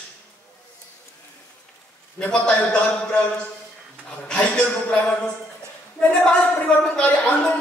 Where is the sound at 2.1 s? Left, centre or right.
Centre.